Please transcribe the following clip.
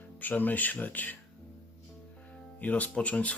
Przemyśleć i rozpocząć.